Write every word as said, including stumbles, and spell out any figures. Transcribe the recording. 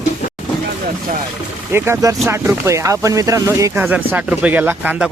एक हजार साठ रुपये. हा पण मित्रांनो एक हजार साठ रुपये गेला कांदा.